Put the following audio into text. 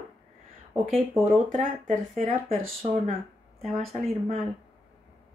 ¿Ok? Por otra tercera persona. Te va a salir mal.